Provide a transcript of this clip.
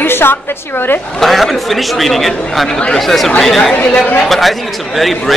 You shocked that she wrote it? I haven't finished reading it. I'm in the process of reading it. But I think it's a very brave.